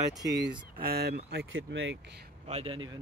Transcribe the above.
Varieties. I could make, I don't even